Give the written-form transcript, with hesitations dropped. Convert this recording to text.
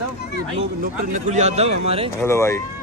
Doctor Nakul Yadav हमारे। Hello भाई।